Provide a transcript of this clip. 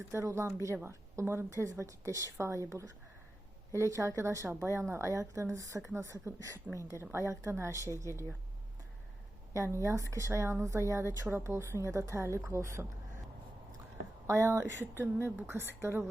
Olan biri var. Umarım tez vakitte şifayı bulur. Hele ki arkadaşlar, bayanlar, ayaklarınızı sakın ha sakın üşütmeyin derim. Ayaktan her şey geliyor. Yani yaz kış ayağınızda yerde çorap olsun ya da terlik olsun. Ayağı üşüttün mü bu kasıklara vurur.